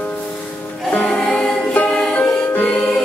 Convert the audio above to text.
And can it be?